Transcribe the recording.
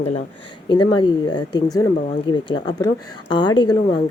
வாங்கலாம். இந்த மாதிரி திங்ஸும் நம்ம வாங்கி வைக்கலாம். அப்புறம் ஆடைகளும் வாங்க.